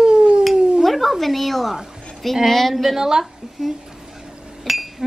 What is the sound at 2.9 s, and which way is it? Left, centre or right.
Speech, centre.